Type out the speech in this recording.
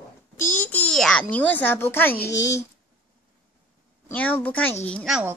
弟弟呀，你为什么不看姨？你又不看姨，那我。